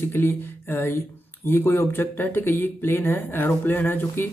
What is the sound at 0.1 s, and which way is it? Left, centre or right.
Speech, left.